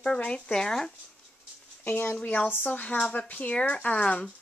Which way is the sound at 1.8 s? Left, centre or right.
Left.